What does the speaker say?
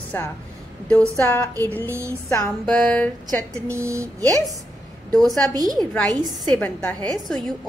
Dosa, idli, sambar, chutney. Yes, dosa भी rice से बनता है. So you